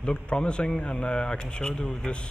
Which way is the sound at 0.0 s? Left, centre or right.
Centre.